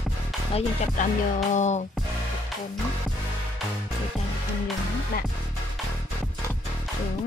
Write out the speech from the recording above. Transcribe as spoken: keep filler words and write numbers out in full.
ហើយយើងចាប់ផ្ដើមយកធុនយកចានធុនយើងដាក់ចូល។